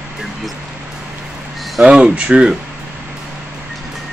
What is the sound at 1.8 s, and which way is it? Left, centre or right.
Speech, centre.